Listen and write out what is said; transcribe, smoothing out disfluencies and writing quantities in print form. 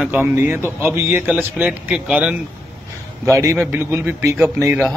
काम नहीं है। तो अब ये क्लच प्लेट के कारण गाड़ी में बिल्कुल भी पिकअप नहीं रहा।